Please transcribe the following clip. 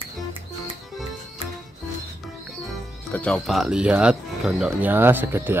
Kita coba lihat gondoknya segede